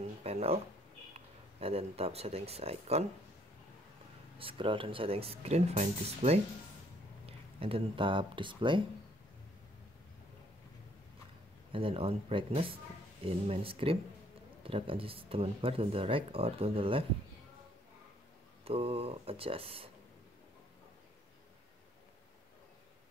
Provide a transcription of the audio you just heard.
Panel and then tap settings icon, scroll down settings screen, find display, and then tap display, and then on brightness in main screen, drag adjustment bar to the right or to the left to adjust.